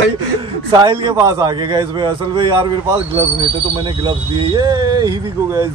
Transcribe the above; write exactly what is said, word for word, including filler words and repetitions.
साहिल के पास आ गया गाइस मैं। असल में यार मेरे पास ग्लव्स नहीं थे तो मैंने ग्लव्स लिए। ये ही भी गो गाइस।